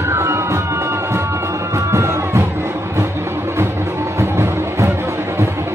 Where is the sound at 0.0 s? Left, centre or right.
Right.